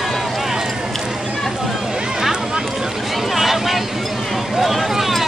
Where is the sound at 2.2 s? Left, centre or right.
Centre.